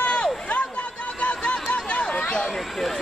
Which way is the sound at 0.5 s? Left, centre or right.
Left.